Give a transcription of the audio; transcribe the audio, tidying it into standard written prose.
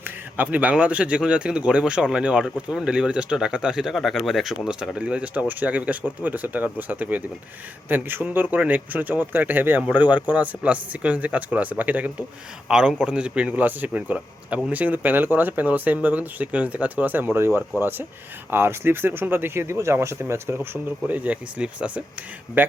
আপনি বাংলাদেশের যে কোনো জায়গা থেকে কিন্তু ঘরে বসে অনলাইনে অর্ডার করতে পারবেন। ডেলিভারি চার্জটা ঢাকাতে 80 টাকা, ঢাকার বাইরে 150 টাকা। ডেলিভারি চার্জটা অবশ্যই আগে বিকাশ করতে হবে, ড্রেসের টাকা সাথে পেয়ে দেবেন। দেখেন কি সুন্দর করে নেক পিছনে চমৎকার একটা heavy embroidery work করা আছে, প্লাস সিকোয়েন্স দিয়ে কাজ করা আছে। বাকিটা কিন্তু আড়ং কটনের যে প্রিন্টগুলো আছে সেই প্রিন্ট করা, এবং নিচে কিন্তু প্যানেল করা আছে, প্যানেল সেমভাবে কিন্তু সিকোয়েন্স দিয়ে কাজ করা আছে, এমব্রয়ডারি ওয়ার্ক করা আছে। আর স্লিভসের পোর্শনটা দেখিয়ে দিব যে আমার সাথে ম্যাচ করে খুব সুন্দর করে এই যে একই স্লিভস আছে। ব্যাক।